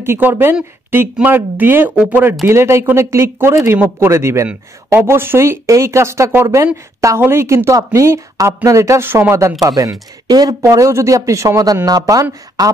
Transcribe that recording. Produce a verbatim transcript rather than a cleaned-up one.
কি করবেন, টিকমার্ক দিয়ে উপরে ডিলেট আইকনে ক্লিক করে রিমুভ করে দিবেন। অবশ্যই এই কাজটা করবেন, তাহলেই কিন্তু আপনি আপনার এটার সমাধান পাবেন। এরপরেও যদি আপনি সমাধান না পান,